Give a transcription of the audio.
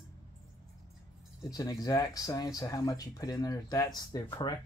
It's an exact science of how much you put in there. That's the correct